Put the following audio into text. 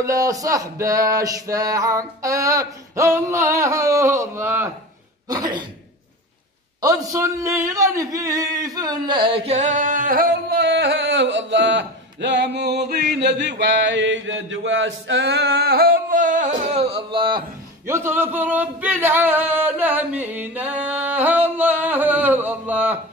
لا صاحب شفاعة. الله الله. Ad ṣelliɣ a Nnbi fell-ak, Allah, Allah. D amuḍin d way d ddwa-s, Allah, Allah. Yeṭleb Rebbi lɛalamin, Allah, Allah.